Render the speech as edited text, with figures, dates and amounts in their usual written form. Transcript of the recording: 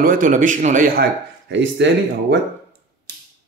دلوقتي ولا بيشحن ولا اي حاجة. هقيس تاني اهوت.